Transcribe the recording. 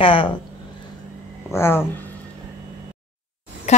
Wow.